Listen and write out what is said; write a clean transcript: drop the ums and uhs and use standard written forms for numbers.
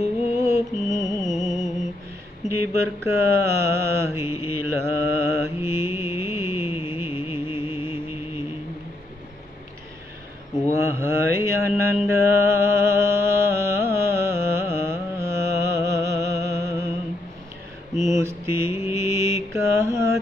Hidupmu diberkahi Ilahi. Wahai Ananda, mustika.